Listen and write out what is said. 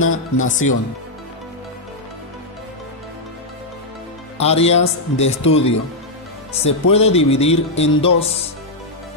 Nación. Áreas de estudio. Se puede dividir en dos.